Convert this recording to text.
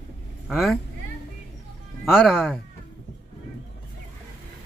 हैं? आ रहा है।